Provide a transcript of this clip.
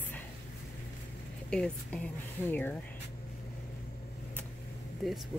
Is in here. This